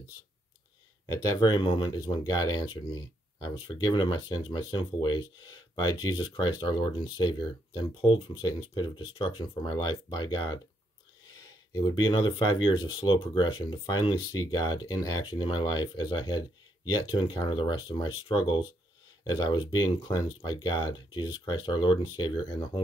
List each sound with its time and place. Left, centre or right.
1.0 s speech: centre
11.7 s speech: centre